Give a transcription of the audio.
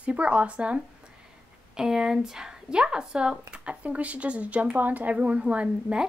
Super awesome. And yeah, so I think we should just jump on to everyone who I met.